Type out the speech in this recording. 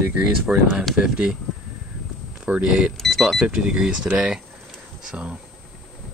Degrees, 49, 50, 48. It's about 50 degrees today, so.